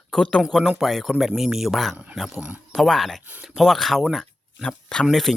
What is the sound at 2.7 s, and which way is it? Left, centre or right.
Speech, centre.